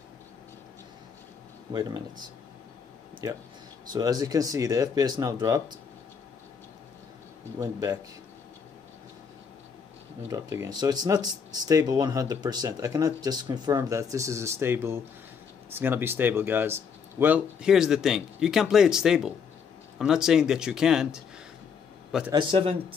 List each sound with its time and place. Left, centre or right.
1.7 s speech: centre
3.9 s speech: centre
7.5 s speech: centre
10.2 s speech: centre
22.3 s speech: right